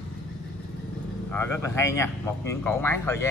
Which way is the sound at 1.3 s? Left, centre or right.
Centre.